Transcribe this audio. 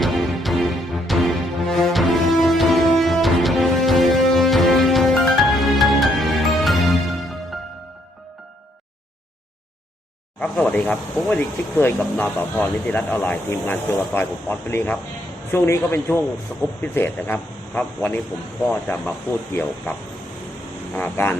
ครับสวัสดีครับผมวันนี้เช่นเคยกับนสพนิติรัฐออนไลน์ทีมงานโจรซอยผมออสเตรเลียครับ ช่วงนี้ก็เป็นช่วงสกู๊ปพิเศษนะครับครับ วันนี้ผมก็จะมาพูดเกี่ยวกับ การ